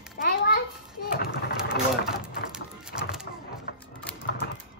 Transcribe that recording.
I want this. What?